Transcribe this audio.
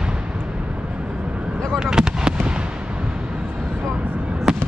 There go number. Come on.